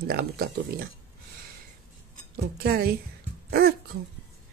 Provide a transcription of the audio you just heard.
Andrà buttato via. Ok? Ecco.